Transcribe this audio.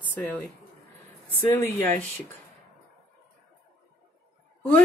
Целый. Целый ящик. Ой.